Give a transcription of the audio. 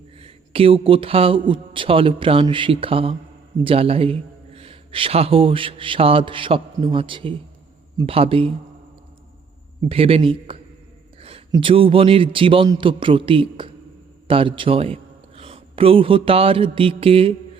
কেউ কোথাও উচ্ছল প্রাণ শিখা জ্বালায়ে, সাহস সাধ স্বপ্ন আছে ভাবে। ভেবে নিক, যৌবনের জীবন্ত প্রতীক তার জয়, প্রৌঢ়তার দিকে।